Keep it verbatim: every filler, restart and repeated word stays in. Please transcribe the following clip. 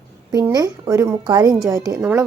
പിന്നെ ഒരു മുക്കാൽ ഇഞ്ചായിട്ട് നമ്മൾ.